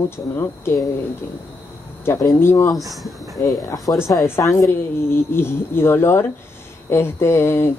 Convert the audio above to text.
Mucho, ¿no? Que aprendimos a fuerza de sangre y dolor.